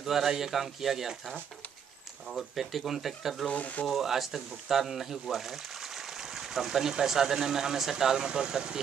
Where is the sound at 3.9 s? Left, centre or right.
Centre.